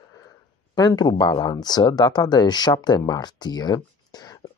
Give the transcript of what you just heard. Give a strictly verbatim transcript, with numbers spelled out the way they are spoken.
Pentru balanță, data de șapte martie